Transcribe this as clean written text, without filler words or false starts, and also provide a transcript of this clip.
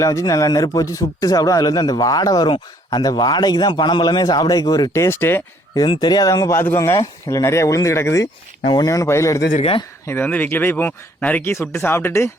வச்சு நல்லா நெருப்பு வச்சு சுட்டு சாப்பிடும். அதில் வந்து அந்த வாடை வரும். அந்த வாடைக்கு தான் பனம்பழமே சாப்பிடறதுக்கு ஒரு டேஸ்ட்டு. இது வந்து தெரியாதவங்க பார்த்துக்கோங்க. இதில் நிறையா உளுந்து கிடக்குது. நான் ஒன்றே ஒன்று பையில் எடுத்து வச்சுருக்கேன். இதை வந்து வீட்டில் போய் இப்போ நறுக்கி சுட்டு சாப்பிட்டுட்டு.